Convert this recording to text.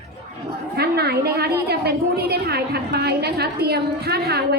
ท่านไหนนะคะที่จะเป็นผู้ที่ได้ถ่ายถัดไปนะคะ เตรียมท่าทางไว้